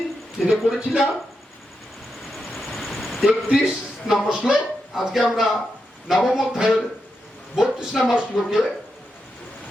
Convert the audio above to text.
যেটা করেছিলাম 31 নম্বর শ্লোক। আজকে আমরা নবম অধ্যায়ের 32 নম্বর শ্লোকে।